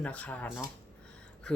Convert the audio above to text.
ราคาเนาะ คือ